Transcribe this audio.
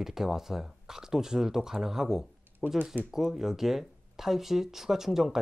이렇게 왔어요. 각도 조절도 가능하고 꽂을 수 있고 여기에 타입C 추가 충전까지.